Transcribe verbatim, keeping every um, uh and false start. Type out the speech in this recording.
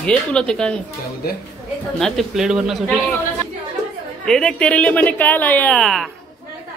घे तुला ते काय नाही, ते प्लेट भरण्यासाठी. ये देख, तेरे लिए मैंने काय लाया.